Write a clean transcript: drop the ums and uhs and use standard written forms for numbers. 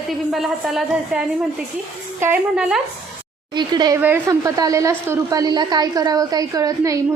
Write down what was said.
प्रतिबिंबाला हाताला धरते आणि म्हणते की काय म्हणालात? इकडे वेळ संपत आलेला असतो. रुपालीला काय करावं काही कळत नाही.